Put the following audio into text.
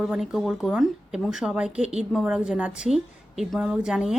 কোরবানি কবুল করুন এবং সবাইকে ঈদ মোবারক জানাচ্ছি। ঈদ মোবারক জানিয়ে।